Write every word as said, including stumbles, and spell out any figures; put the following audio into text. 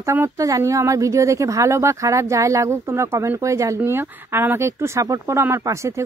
মতামতটা জানিও। আমার ভিডিও দেখে ভালো বা খারাপ যাই লাগুক তোমরা কমেন্ট করে জানিও, আর আমাকে একটু সাপোর্ট করো, আমার পাশে থেকে।